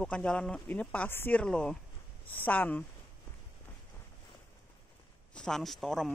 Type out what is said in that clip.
Bukan jalan, ini pasir loh. Sandstorm.